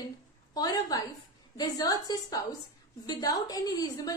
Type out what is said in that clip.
Or a wife deserts his spouse without any reasonable